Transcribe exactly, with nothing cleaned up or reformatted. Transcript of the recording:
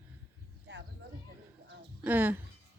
เออ